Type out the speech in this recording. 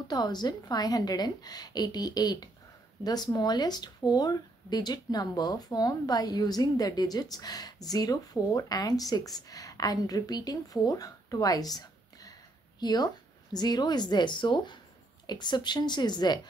2588. The smallest 4-digit number formed by using the digits 0, 4 and 6 and repeating 4 twice. Here 0 is there, so exceptions is there.